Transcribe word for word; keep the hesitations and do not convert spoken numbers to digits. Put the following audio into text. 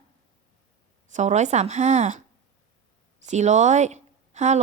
สองร้อยสามสิบห้า สี่ร้อย